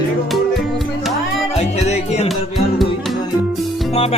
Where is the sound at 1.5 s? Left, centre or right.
Left.